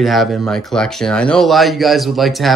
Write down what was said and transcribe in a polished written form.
To have in my collection. I know a lot of you guys would like to have.